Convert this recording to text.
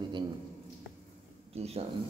We can do something.